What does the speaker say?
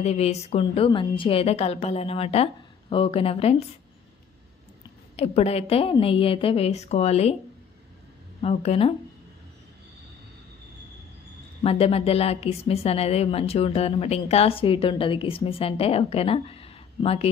వేసుకుంటూ మంచిగా అయితే కలపాలన్నమాట. ఓకేనా ఫ్రెండ్స్, ఇప్పుడైతే నెయ్యి అయితే వేసుకోవాలి. ఓకేనా, మధ్య మధ్యలో కిస్మిస్ అనేది మంచిగా ఉంటుంది అనమాట, ఇంకా స్వీట్ ఉంటుంది కిస్మిస్ అంటే. ఓకేనా, మాకు.